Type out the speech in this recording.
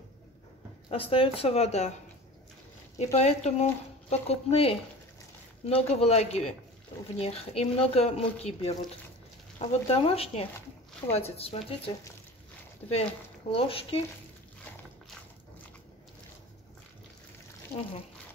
Остается вода. И поэтому покупные много влаги в них и много муки берут. А вот домашние хватит, смотрите, 2 ложки. Угу.